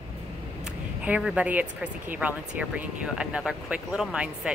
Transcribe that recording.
Hey everybody, it's Chrissy K. Rollins here, bringing you another quick little mindset.